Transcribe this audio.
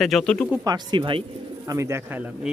যতটুকু পারছি ভাই আমি দেখাইলাম। এই।